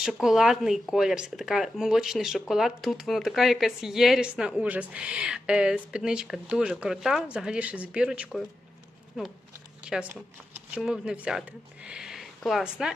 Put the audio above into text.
Шоколадний колір, така молочний шоколад. Тут вона така якась єрісна, ужас. Спідничка дуже крута, взагалі ще з бірочкою. Ну, чесно, чому б не взяти? Класна.